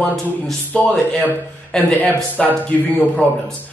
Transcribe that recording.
Want to install the app and the app start giving you problems.